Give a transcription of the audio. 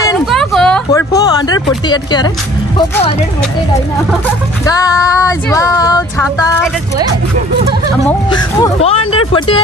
448 के अरे? 448 होइन। गाइस, वाउ, छाता। 448।